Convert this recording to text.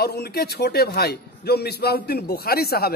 और उनके छोटे भाई जो मिसबाहुद्दीन बुखारी साहब।